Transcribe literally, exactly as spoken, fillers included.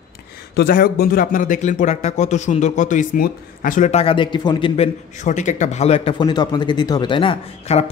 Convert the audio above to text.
তো যাই হোক বন্ধুরা, আপনারা দেখলেন প্রোডাক্টটা কত সুন্দর, কত স্মুথ। আসলে টাকা দিয়ে একটি ফোন কিনবেন, সঠিক একটা ভালো একটা ফোনই তো আপনাদেরকে দিতে হবে, তাই না? খারাপ।